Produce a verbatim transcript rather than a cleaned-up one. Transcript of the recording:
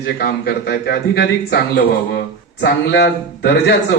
जे काम करताय ते अधिकाधिक चांगलं व्हावं, चांगल्या दर्जाचं.